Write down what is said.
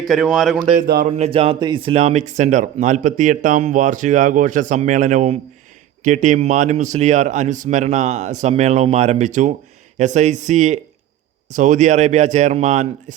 Karuvarakundu Darunnajath Islamic centre 48-ാം വാർഷികാഘോഷ സമ്മേളനവും KT Manu Musliyar അനുസ്മരണ സമ്മേളനവും ആരംഭിച്ചു. SIC Saudi Arabia chairman.